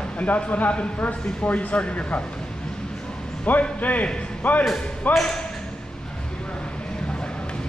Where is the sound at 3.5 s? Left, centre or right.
Left.